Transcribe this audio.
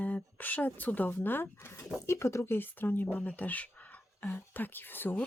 Przecudowne. I po drugiej stronie mamy też taki wzór.